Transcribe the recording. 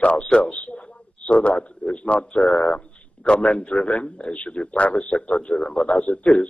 Ourselves so that it's not government driven, it should be private sector driven. But as it is,